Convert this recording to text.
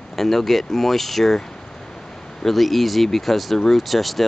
And they'll get moisture really easy because the roots are still